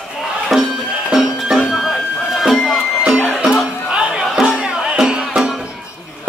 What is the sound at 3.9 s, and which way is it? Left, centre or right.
Music, centre.